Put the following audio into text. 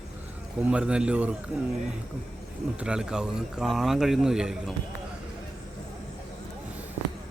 കുമരനെല്ലൂർ മുതലാളിക്കാവ് കാണാൻ കഴിയുമെന്ന് വിചാരിക്കണം.